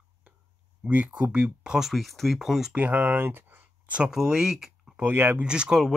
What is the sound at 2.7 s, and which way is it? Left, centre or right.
Speech, right.